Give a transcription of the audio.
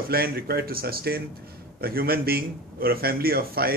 Land required to sustain a human being or a family of 5.